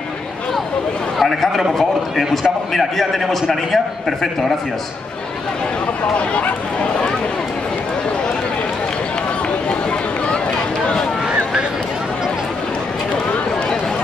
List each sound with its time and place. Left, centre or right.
1.1 s a man's voice: centre
6.1 s speech: left
9.7 s run: left